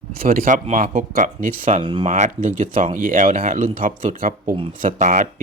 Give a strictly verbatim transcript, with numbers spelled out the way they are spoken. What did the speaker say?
สวัสดีครับ มาพบกับ Nissan March หนึ่งจุดสอง อี แอล นะฮะ รุ่นท็อปสุดครับ ปุ่ม Start.